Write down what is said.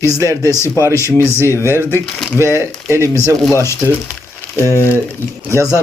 Bizler de siparişimizi verdik ve elimize ulaştı. Yazar.